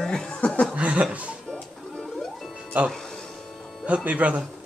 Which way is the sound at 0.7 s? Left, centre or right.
Right.